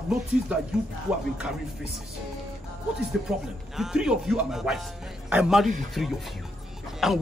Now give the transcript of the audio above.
Notice that you people have been carrying faces. What is the problem? The three of you are my wives. I married the three of you. And